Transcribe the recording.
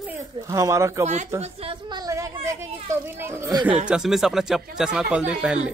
हमारा कबूतर। चश्मा लगा के देखेगी तो भी नहीं मिलेगा। चश्मे से अपना चश्मा खोल दे, पहन ले।